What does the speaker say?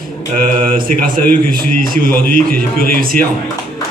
C'est grâce à eux que je suis ici aujourd'hui, que j'ai pu réussir.